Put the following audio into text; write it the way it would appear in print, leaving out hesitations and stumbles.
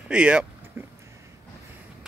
Yep.